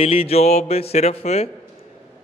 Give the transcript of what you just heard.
मिली job सिर्फ।